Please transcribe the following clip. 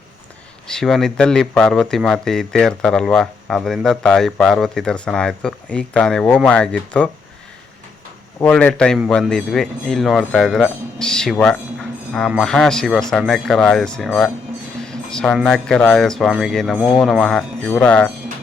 ಶಿವನಿದ್ದಲ್ಲಿ ಪಾರ್ವತಿ ಮಾತೆ ಇದ್ದೇ ಇರ್ತಾರಲ್ವ, ಅದರಿಂದ ತಾಯಿ ಪಾರ್ವತಿ ದರ್ಶನ ಆಯಿತು. ಈಗ ತಾನೇ ಹೋಮ ಆಗಿತ್ತು. ಒಳ್ಳೆ ಟೈಮ್ ಬಂದಿದ್ವಿ. ಇಲ್ಲಿ ನೋಡ್ತಾ ಇದ್ರೆ ಶಿವ, ಆ ಮಹಾಶಿವ ಸಣ್ಣಕ್ಕರಾಯ ಶಿವ, ಸಣ್ಣಕ್ಕರಾಯ ಸ್ವಾಮಿಗೆ ನಮೋ ನಮಃ. ಇವರ.